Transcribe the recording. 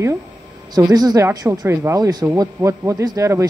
So this is the actual trade value. So what this database